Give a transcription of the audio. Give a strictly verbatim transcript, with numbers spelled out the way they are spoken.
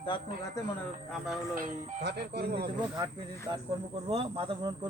দাঁত মুখ হাতে মানে আমরা হলো এই ঘাটের কর্ম দেবো, ঘাট পিঁড়ির কাজকর্ম করবো, মাথা ভ্রমণ করবো।